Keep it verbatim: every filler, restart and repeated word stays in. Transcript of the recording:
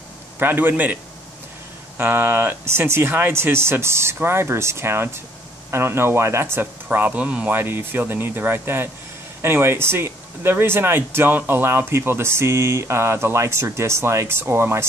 Proud to admit it. Uh, since he hides his subscribers count, I don't know why that's a problem. Why do you feel the need to write that? Anyway, see, the reason I don't allow people to see uh, the likes or dislikes or my